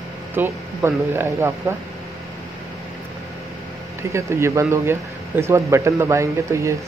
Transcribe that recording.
तो बंद हो जाएगा आपका, ठीक है। तो ये बंद हो गया। इसके बाद बटन दबाएंगे तो ये।